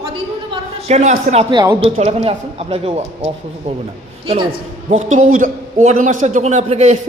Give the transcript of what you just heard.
কদিন হলো 12টার কেন আসছেন আপনি? আউটডোর চলাকালীন আসেন, আপনাকে অসুস্থ করবো না। কেন? আছে। ভক্তবাবু ওয়ার্ড মাস্টার যখন আপনাকে এসে।